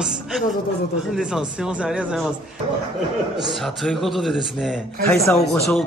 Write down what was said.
どうぞどうぞどうぞ。ハンデさん、すいません、ありがとうございます。さあ、ということでですね、大佐をご紹